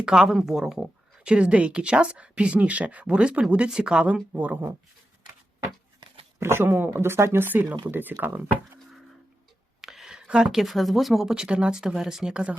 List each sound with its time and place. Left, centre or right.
0.0 s speech: centre
1.2 s speech: right
6.4 s speech: right
9.8 s speech: centre